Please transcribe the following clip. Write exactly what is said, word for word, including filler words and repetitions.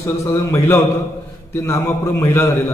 सर्वसाधारण महिला होतं ते नामाप्र महिला झालेलं.